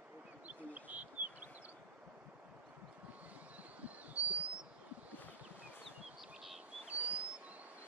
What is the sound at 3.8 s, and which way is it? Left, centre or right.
Bird, right.